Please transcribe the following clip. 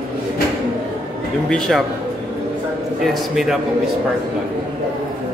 Yung bishop is made up of spark plug.